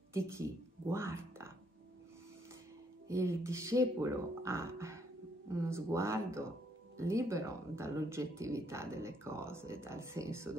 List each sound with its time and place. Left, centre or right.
0.1 s speech: centre
3.1 s speech: centre